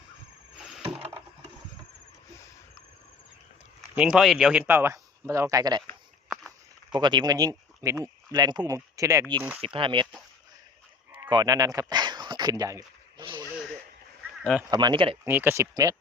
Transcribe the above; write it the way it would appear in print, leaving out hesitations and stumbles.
ยิงพอเดี๋ยวเห็นเป้าปะไม่ต้องเอาไกลก็ได้ ปกติมันก็ยิงเห็นแรงพุ่งที่แรกยิง15 เมตร ก่อนหน้านั้นครับ ขึ้นยางอยู่ เออประมาณนี้ก็ได้ นี่ก็10 เมตร